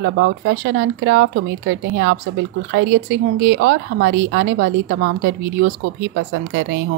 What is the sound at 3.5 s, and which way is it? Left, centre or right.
Speech, right.